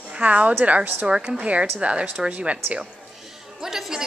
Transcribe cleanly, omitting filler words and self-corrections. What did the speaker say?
How did our store compare to the other stores you went to? Went to a few of the